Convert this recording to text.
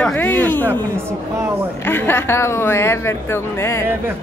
Artista principal aqui. O Everton, né?